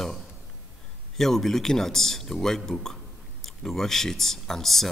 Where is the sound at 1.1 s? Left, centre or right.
Centre.